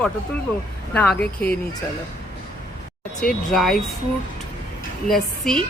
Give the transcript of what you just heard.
Photo তুলবো না, আগে খেয়ে নিই চলো। আছে ড্রাই ফ্রুট লস্যি।